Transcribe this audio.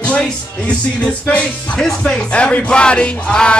Place, and you see this face, his face. Everybody, I.